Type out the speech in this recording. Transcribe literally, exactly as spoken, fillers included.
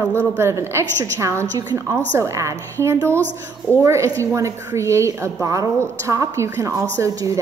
A little bit of an extra challenge, you can also add handles, or if you want to create a bottle top, you can also do that.